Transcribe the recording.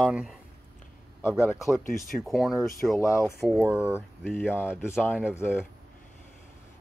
I've got to clip these two corners to allow for the design of the